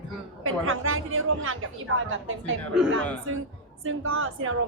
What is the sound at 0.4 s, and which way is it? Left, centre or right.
A woman's voice, right.